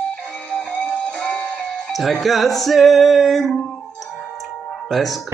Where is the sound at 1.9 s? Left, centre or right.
Centre.